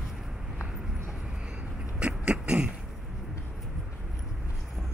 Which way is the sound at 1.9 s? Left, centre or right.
Right.